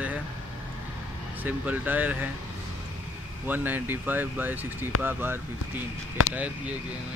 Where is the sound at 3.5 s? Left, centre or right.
Centre.